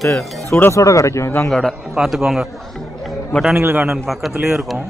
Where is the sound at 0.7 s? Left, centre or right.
Left.